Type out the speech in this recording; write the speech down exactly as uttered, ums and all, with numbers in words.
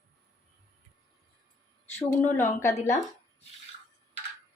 শুকনো লঙ্কা দিলাম।